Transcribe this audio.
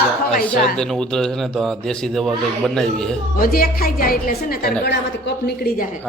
આ શરદીનું ઉધરસ છે ને, તો આ દેશી દવા કંઈક બનાવી છે. હજી એક ખાઈ જાય એટલે છે ને તારા ગળામાંથી કફ નીકળી જાય.